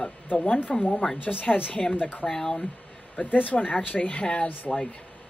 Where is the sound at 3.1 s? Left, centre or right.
Left.